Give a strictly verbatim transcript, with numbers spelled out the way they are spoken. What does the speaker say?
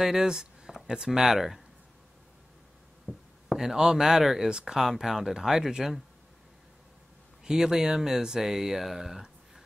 It is? It's matter. And all matter is compounded hydrogen. Helium is a uh,